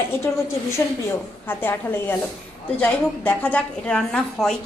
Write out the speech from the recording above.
এঁচোড় হচ্ছে ভীষণ প্রিয়, হাতে আঠা লেগে গেল। তো যাই হোক, দেখা যাক এটা রান্না হয়।